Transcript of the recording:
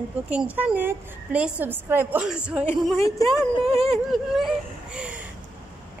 Cooking Janet. Please subscribe also in my channel.